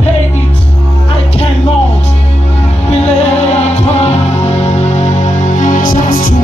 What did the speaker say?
Pay it. I cannot. Just to